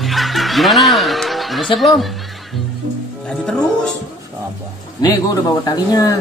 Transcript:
Gimana? Udah siap belum? Lagi terus. Apa? Nih, gue udah bawa talinya.